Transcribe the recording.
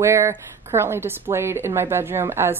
Wear, currently displayed in my bedroom as